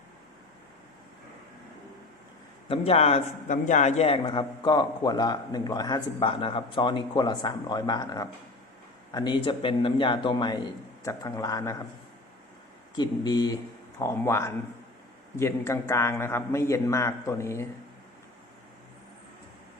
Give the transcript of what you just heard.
น้ำยาแยกนะครับ ก็ขวดละ 150 บาทนะครับซอนี้ขวดละ 300 บาทนะครับ อันนี้จะเป็นน้ำยาตัวใหม่จากทางร้านนะครับ กลิ่นดีหอมหวาน เย็นกลางๆนะครับ ไม่เย็นมากตัวนี้